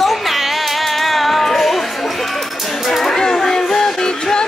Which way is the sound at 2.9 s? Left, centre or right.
Centre.